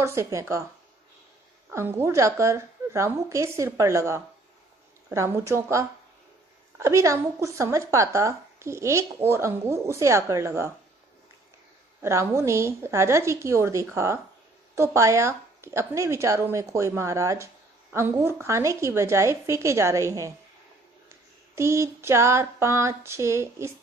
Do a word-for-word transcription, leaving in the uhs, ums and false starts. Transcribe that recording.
से फेंका। अंगूर जाकर रामू के सिर पर लगा। रामू चौंका। अभी रामू कुछ समझ पाता कि एक और अंगूर उसे आकर लगा। रामू ने राजा जी की ओर देखा तो पाया कि अपने विचारों में खोए महाराज अंगूर खाने की बजाय फेंके जा रहे हैं। तीन, चार, पाँच, छः इस।